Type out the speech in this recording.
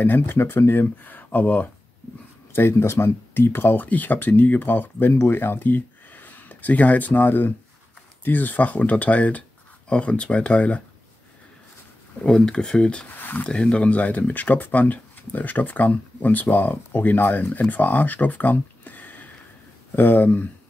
Hemdknöpfe nehmen, aber selten, dass man die braucht. Ich habe sie nie gebraucht, wenn wohl eher die Sicherheitsnadel. Dieses Fach unterteilt, auch in zwei Teile und gefüllt mit der hinteren Seite mit Stopfband, Stopfgarn, und zwar originalem NVA-Stopfgarn.